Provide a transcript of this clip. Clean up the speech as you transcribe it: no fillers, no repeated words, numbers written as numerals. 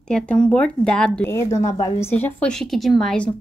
Tem até um bordado. É, dona Barbie, você já foi chique demais no